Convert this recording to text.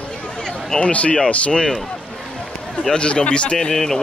I want to see y'all swim. Y'all just gonna be standing in the